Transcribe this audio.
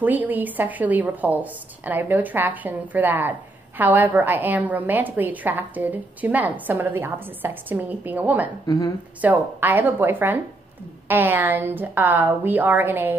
Completely sexually repulsed, and I have no attraction for that. However, I am romantically attracted to men, someone of the opposite sex to me, being a woman. Mm-hmm. So I have a boyfriend, and we are in a